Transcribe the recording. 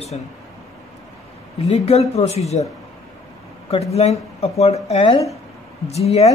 Legal procedure, cut the line upward L, GL.